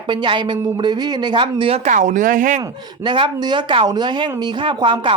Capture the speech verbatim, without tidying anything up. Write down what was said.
เป็นใยแมงมุมเลยพี่นะครับ เนื้อเก่าเนื้อแห้งนะครับ เนื้อเก่าเนื้อแห้งมีค่าความเก่า